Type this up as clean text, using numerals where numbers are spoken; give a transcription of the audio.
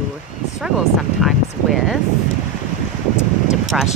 Struggle sometimes with depression.